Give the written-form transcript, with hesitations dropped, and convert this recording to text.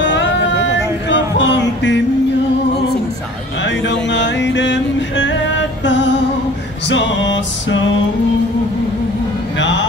Anh khóc hoang tìm nhau, ai đông ai đêm hết bao giọt sầu.